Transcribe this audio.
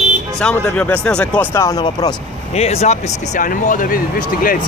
Само да ви обясня за какво става на въпрос. И записки сега, не мога да видите, вижте, гледайте.